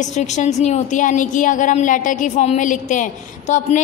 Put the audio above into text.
Restrictions नहीं होती, यानी कि अगर हम लेटर की फॉर्म में लिखते हैं तो अपने।